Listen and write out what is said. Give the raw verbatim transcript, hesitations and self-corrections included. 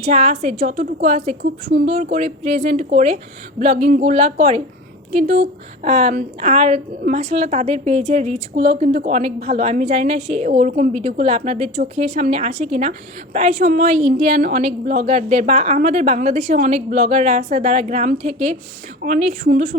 যা আছে, যতটুকু আছে, খুব সুন্দর করে প্রেজেন্ট করে ব্লগিংগুলা করে। কিন্তু আর মাশাআল্লাহ তাদের পেজের রিচগুলোও কিন্তু অনেক ভালো। আমি জানি না সে ওরকম ভিডিওগুলো আপনাদের চোখের সামনে আসে কি না। প্রায় সময় ইন্ডিয়ান অনেক ব্লগারদের বা আমাদের বাংলাদেশে অনেক ব্লগাররা আছে, তারা গ্রাম থেকে অনেক সুন্দর সুন্দর।